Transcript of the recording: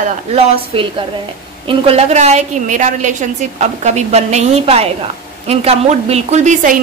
Loss feel कर रहे हैं। इनको लग रहा है कि मेरा रिलेशनशिप अब कभी बन नहीं पाएगा। इनका मूड बिल्कुल भी सही।